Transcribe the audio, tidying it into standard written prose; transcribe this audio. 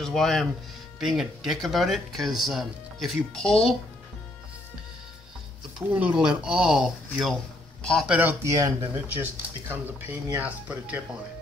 Is why I'm being a dick about it, because if you pull the pool noodle at all, you'll pop it out the end and it just becomes a pain in the ass to put a tip on it.